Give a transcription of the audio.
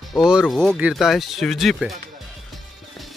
और वो गिरता है शिवजी पे।